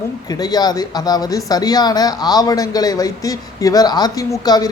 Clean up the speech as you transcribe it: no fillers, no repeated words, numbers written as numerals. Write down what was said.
கிடையாது. அதாவது சரியான ஆவணங்களை வைத்து இவர் அதிமுகவிற்கு.